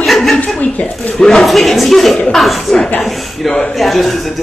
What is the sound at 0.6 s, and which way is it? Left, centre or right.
Speech, left.